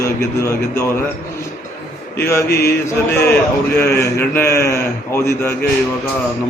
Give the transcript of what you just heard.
ಗೆದ್ದವ್ರೆ. ಹೀಗಾಗಿ ಈ ಸಲ ಅವ್ರಿಗೆ ಎರಡನೇ ಅವಧಿದಾಗೆ ಇವಾಗ ನಮ್ಮ.